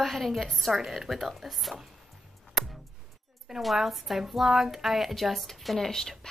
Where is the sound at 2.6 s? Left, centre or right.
Centre.